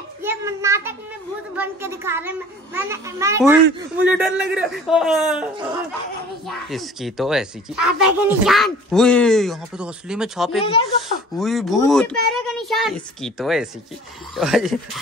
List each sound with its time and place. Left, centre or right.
0.2 s a sound: centre
1.6 s a child's voice: centre
10.6 s speech: centre
11.3 s speech: centre